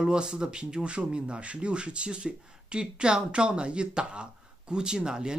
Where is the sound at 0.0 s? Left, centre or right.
Right.